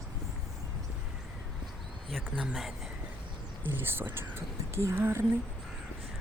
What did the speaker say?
Як на мене. І лісочок тут такий гарний.